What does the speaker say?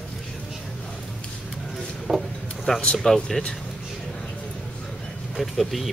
That's about it. Bit of a bee.